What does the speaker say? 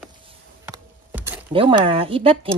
Nếu mà ít đất thì.